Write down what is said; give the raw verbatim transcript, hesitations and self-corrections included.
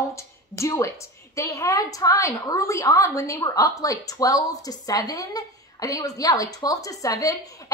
Do it. They had time early on when they were up like twelve to seven. I think it was, yeah, like twelve to seven.